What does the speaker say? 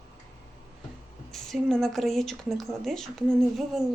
Сильно на краєчок не клади, щоб воно не вивело.